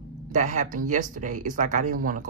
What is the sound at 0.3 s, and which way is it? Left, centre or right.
Speech, right.